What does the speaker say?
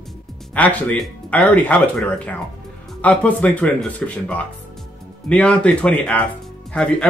Actually, I already have a Twitter account. I'll post a link to it in the description box. Neon320 asks, have you